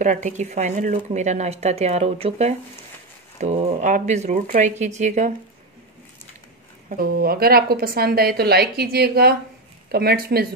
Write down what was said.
पराठे की final look, मेरा नाश्ता तैयार हो चुका है। तो आप भी ज़रूर ट्राई कीजिएगा। तो अगर आपको पसंद आए तो लाइक कीजिएगा, कमेंट्स में।